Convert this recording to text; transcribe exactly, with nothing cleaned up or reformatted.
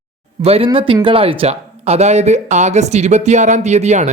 വരുന്ന തിങ്കളാഴ്ച, അതായത് ആഗസ്റ്റ് ഇരുപത്തിയാറാം തീയതിയാണ്.